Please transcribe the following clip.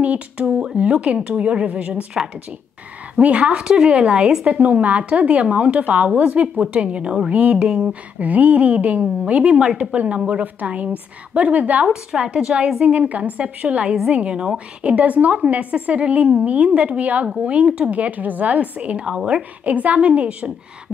Need to look into your revision strategy. We have to realize that no matter the amount of hours we put in, reading, rereading, maybe multiple number of times, but without strategizing and conceptualizing, it does not necessarily mean that we are going to get results in our examination.